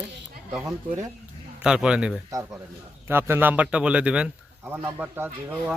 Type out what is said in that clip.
দহন করে তারপরে নেবে। তারপরে নেবে। তা আপনার নাম্বারটা বলে দিবেন। আমার নাম্বারটা 01।